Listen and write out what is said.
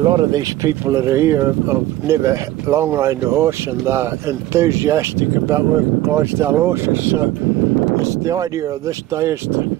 A lot of these people that are here have never long-reined a horse, and they're enthusiastic about working Clydesdale horses. So it's the idea of this day is to